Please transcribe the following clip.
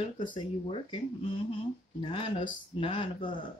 Pentacles say you're working. Nine of